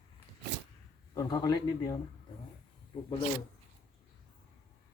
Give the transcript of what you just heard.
ต้นเขาก็เล็กนิดเดียวนะแต่ว่าลูกเบ้อเร่อ